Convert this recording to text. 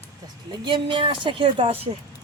तसलं गेम मी अशा खेळतो असे.